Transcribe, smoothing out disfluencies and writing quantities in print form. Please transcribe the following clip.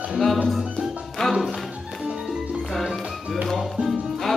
On avance. À gauche. 5, devant. À